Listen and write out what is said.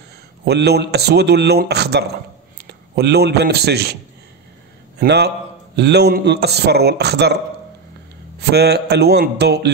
واللون الأسود واللون الأخضر واللون البنفسجي. هنا اللون الأصفر والأخضر فألوان الضوء.